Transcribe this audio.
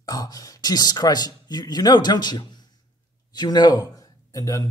Oh, Jesus Christ, you know, don't you? You know. And then.